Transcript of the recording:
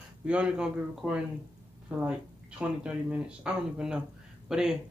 We only gonna be recording for like 20, 30 minutes. I don't even know. But yeah.